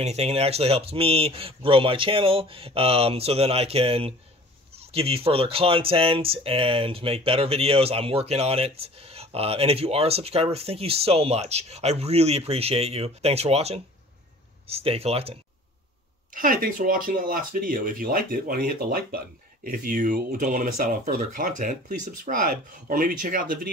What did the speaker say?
Anything, and it actually helps me grow my channel, so then I can give you further content and make better videos. I'm working on it. And if you are a subscriber, thank you so much. I really appreciate you. Thanks for watching. Stay collecting. Hi, thanks for watching that last video. If you liked it, why don't you hit the like button? If you don't want to miss out on further content, please subscribe, or maybe check out the video.